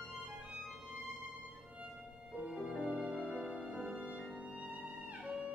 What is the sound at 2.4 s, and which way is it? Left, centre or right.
Music, centre.